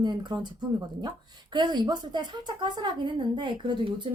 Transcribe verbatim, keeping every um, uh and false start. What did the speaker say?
그런 제품이거든요. 그래서 입었을 때 살짝 까슬하긴 했는데 그래도 요즘